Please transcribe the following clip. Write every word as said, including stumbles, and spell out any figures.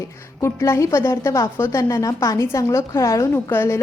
कुठलाही पदार्थ वाफवताना ना पाणी चांगलं खळाळून उकळलेलं.